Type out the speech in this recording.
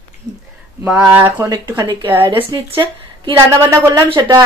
মা এখন একটুখানি রেস্ট নিচ্ছে। কি রান্না বান্না করলাম সেটা।